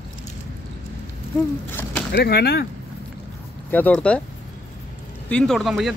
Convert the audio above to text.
अरे खाना। क्या तोड़ता है? 3 तोड़ता हूँ भैया।